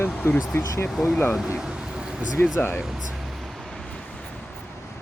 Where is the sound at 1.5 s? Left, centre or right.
Centre.